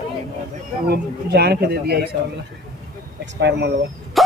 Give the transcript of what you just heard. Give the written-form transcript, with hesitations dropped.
वो जान के दे दिया इस वाला एक्सपायर मालवा।